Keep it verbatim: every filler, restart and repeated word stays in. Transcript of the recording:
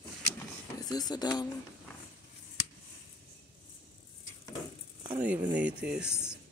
Is this a dollar? I don't even need this.